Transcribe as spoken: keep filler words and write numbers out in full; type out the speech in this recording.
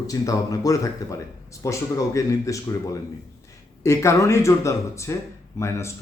চিন্তা ভাবনা করে থাকতে পারে, স্পষ্টত কাউকে নির্দেশ করে বলেননি। এ কারণেই জোরদার হচ্ছে মাইনাস।